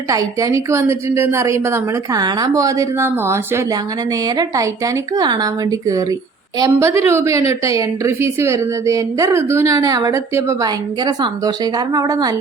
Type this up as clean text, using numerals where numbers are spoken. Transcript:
Titanic വന്നിട്ടുണ്ട് എന്ന് അറിയുമ്പോൾ നമ്മൾ കാണാൻ പോകാതിരുന്നാൽ മോശമല്ല. അങ്ങനെ നേരെ ടൈറ്റാനിക് കാണാൻ വേണ്ടി കയറി. 80 രൂപയാണ് കേട്ടോ എൻട്രി ഫീസ് വരുന്നത്. എന്റെ ഋതുവിനാണ് അവിടെ എത്തിയപ്പോൾ ഭയങ്കര സന്തോഷമായി. കാരണം അവിടെ നല്ല